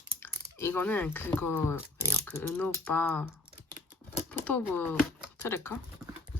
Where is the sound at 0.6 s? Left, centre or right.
Centre.